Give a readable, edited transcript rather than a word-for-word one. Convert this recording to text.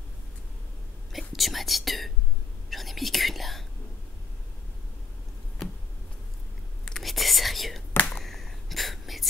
Mais tu m'as dit deux. J'en ai mis qu'une là. Mais t'es sérieux? Mais.